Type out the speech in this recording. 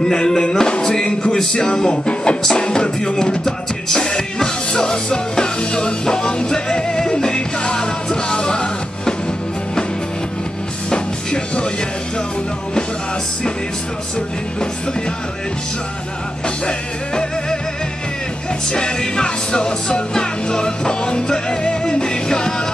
Nelle notti in cui siamo sempre più multati e c'è rimasto soltanto il ponte di Calatrava che proietta un'ombra a sinistra sull'industria reggiana. E c'è rimasto soltanto il ponte di Calatrava.